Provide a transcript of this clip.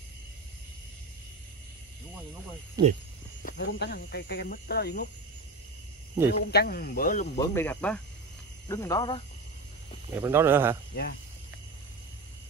Gì? Thấy bóng trắng cây mít đó gì ngút. Gì? Bóng trắng bữa đi gặp á. Đứng đó đó. Mày bên đó nữa hả? Dạ.